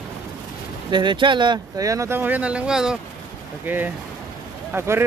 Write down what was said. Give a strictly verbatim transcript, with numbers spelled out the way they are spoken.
Desde Chala, todavía no estamos viendo el lenguado, porque ha corrido.